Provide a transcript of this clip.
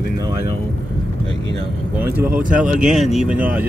Even though I don't, you know, I'm going to a hotel again, even though I